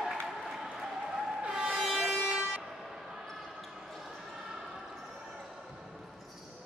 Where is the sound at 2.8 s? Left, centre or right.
Centre.